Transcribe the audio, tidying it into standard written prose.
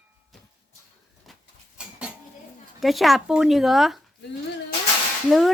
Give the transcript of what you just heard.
จะฉาบปูนอีกเหรอ หรือ รื้อ